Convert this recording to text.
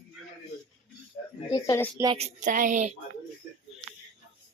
इकडे स्नॅक्स आहे.